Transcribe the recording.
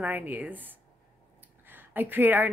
90s. I create art.